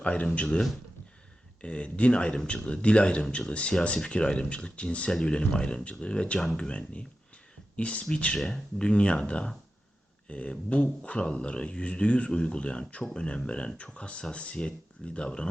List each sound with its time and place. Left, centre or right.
0.0 s speech: left
1.6 s speech: left
8.4 s speech: centre
8.8 s speech: left